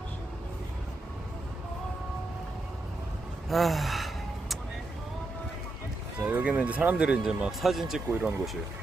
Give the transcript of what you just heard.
자, 여기는 이제 사람들이 이제 막 사진 찍고 이런 곳이에요.